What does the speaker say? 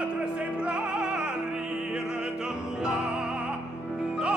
C'est prendre rire de moi.